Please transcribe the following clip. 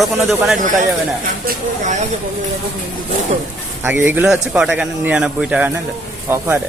কোনো দোকানে ঢোকা যাবে না। আগে এগুলো হচ্ছে ক টাকা? 99 টাকা না অফার।